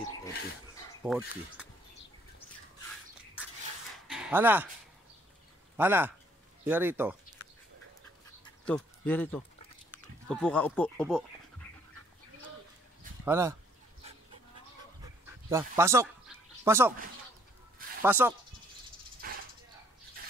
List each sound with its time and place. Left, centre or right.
1.0 s speech: centre
3.4 s a sound: centre
5.8 s speech: centre
8.6 s speech: centre
13.2 s speech: centre
15.5 s speech: centre
18.0 s speech: centre
19.2 s dog: right